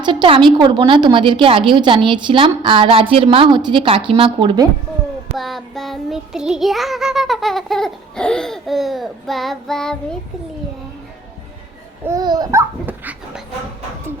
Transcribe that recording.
আচারটা আমি করব না, তোমাদেরকে আগেও জানিয়েছিলাম। আর রাজের মা হচ্ছে যে কাকিমা করবে। ও বাবা মিতলিয়া, ও বাবা মিতলিয়া, ও।